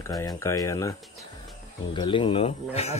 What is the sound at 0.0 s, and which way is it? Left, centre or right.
Speech, centre.